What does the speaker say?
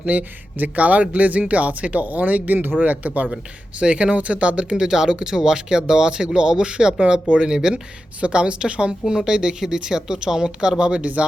আপনি যে কালার গ্লেজিংটা আছে এটা অনেক দিন ধরে রাখতে পারবেন। সো এখানে হচ্ছে তাদের কিন্তু যে আরও কিছু ওয়াশ কেয়ার দেওয়া আছে, এগুলো অবশ্যই আপনারা পরে নেবেন। সো কামিজটা সম্পূর্ণটাই দেখিয়ে দিচ্ছি, এত চমৎকারভাবে ডিজাইন।